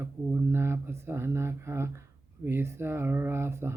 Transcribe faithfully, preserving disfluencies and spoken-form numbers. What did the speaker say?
คุณาภสนาคา เวสาราส